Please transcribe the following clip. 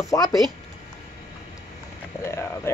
Floppy. There.